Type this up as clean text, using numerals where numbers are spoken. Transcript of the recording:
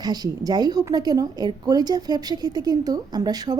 খাসি যাই হোক না কেন, এর কলিজা ফ্যাপসা খেতে কিন্তু আমরা সবাই।